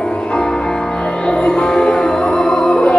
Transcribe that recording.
You.